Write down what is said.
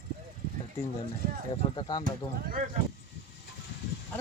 তিনজনে এরপর তো টানটা দম।